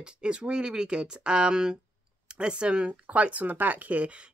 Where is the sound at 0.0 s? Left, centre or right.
Centre.